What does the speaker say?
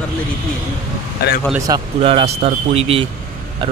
কাৰণে ৰেডি। আৰু এফালে চাওক পূৰা ৰাস্তাৰ পৰিৱেশ। আৰু।